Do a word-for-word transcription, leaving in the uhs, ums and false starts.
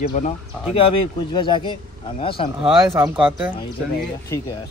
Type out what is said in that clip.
ये बनाओ, ठीक है। अभी कुछ बजे जाके आना शाम को। हाँ शाम को आते हैं। चलिए ठीक है।